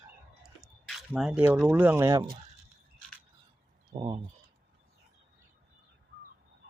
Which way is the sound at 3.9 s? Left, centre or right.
Centre.